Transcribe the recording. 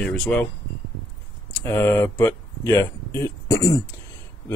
Here as well. But yeah, the